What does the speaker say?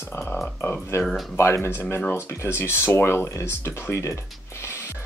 Of their vitamins and minerals because the soil is depleted.